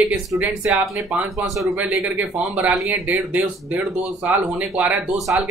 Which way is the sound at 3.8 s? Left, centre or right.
Centre.